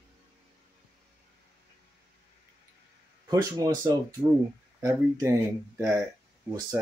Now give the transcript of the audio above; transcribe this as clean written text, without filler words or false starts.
Push oneself through everything that was set.